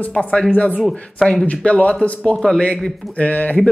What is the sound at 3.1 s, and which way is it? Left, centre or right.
Speech, left.